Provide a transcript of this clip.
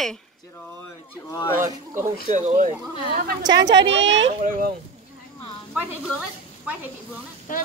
Chết rồi, chịu rồi. Cô không chơi rồi. Trang chơi đi. Không ở đây không? Quay thấy vướng đấy, quay thấy bị vướng đấy.